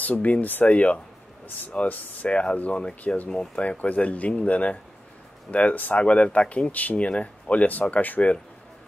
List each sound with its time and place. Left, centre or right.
0.0 s speech: left
0.7 s speech: left